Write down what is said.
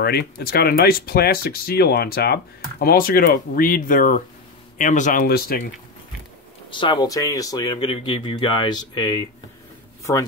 Alrighty, it's got a nice plastic seal on top. I'm also going to read their Amazon listing simultaneously, and I'm going to give you guys a front.